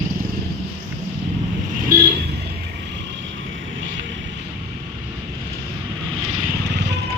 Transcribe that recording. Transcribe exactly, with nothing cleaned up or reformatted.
(no speech)